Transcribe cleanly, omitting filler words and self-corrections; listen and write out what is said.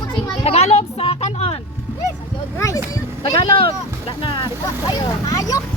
Tagalog sa kanon. Rice. Tagalog. Wala na. Dito na tayo. Ayok.